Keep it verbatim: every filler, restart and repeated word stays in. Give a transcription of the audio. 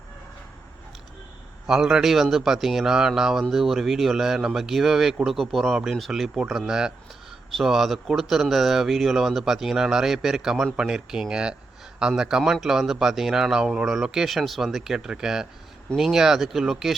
Already வந்து பார்த்தீங்கன்னா நான் வந்து ஒரு வீடியோவில் நம்ம கிவ் அவே கொடுக்க போகிறோம் அப்படின்னு சொல்லி போட்டிருந்தேன். ஸோ அதை கொடுத்துருந்த வீடியோவில் வந்து பார்த்தீங்கன்னா நிறைய பேர் கமெண்ட் பண்ணியிருக்கீங்க. அந்த கமெண்ட்டில் வந்து பார்த்தீங்கன்னா நான் உங்களோட லொக்கேஷன்ஸ் வந்து கேட்டிருக்கேன். நீங்கள் அதுக்கு லொக்கேஷன்.